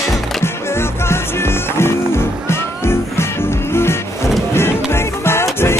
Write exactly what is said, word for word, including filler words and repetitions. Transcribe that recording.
Well, 'cause you, you, you, you make my dreams.